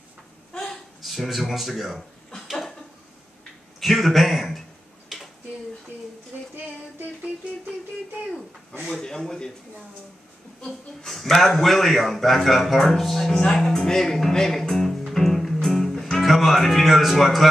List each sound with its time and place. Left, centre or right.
1.0 s a man's voice: centre
3.8 s a man's voice: centre
5.1 s a sound: centre
6.5 s female singing: right
8.8 s speech: centre
11.1 s a man's voice: centre